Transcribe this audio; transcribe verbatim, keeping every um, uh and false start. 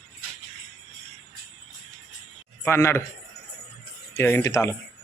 పన్నాడు. ఇక ఇంటి తాళం.